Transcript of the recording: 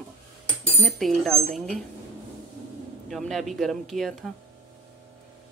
इसमें तेल डाल देंगे जो हमने अभी गरम किया था।